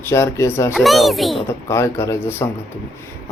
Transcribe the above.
चार केस अशा दावतात. आता काय करायचं सांगा तुम्ही.